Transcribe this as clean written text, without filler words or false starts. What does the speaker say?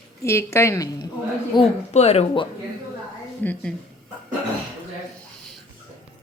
એ કઈ નહીં, ઉપર. હમ.